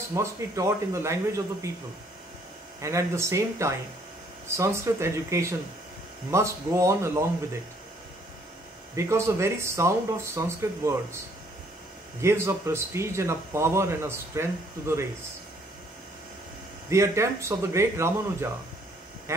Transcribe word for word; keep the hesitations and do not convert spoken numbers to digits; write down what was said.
Must be taught in the language of the people, and at the same time Sanskrit education must go on along with it, because the very sound of Sanskrit words gives a prestige and a power and a strength to the race. The attempts of the great Ramanuja.